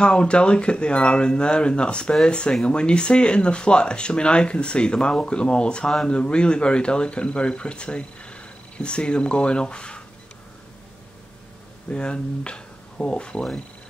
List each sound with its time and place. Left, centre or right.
0.0 s speech: left
11.9 s speech: centre